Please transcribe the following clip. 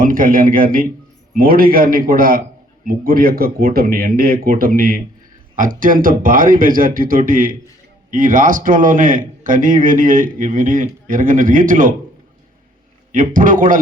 పవన్ కళ్యాణ్ గారిని, మోడీ గారిని కూడా ముగ్గురు యొక్క కూటమిని, ఎన్డీఏ కూటమిని అత్యంత భారీ మెజార్టీతోటి ఈ రాష్ట్రంలోనే కనీ విని ఎరగని రీతిలో ఎప్పుడూ కూడా.